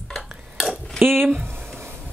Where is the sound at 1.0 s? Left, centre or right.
Right.